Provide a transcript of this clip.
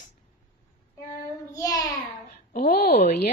Yellow. Oh,